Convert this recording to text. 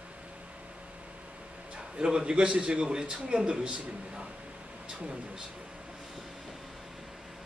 자, 여러분, 이것이 지금 우리 청년들 의식입니다. 청년들 의식이에요.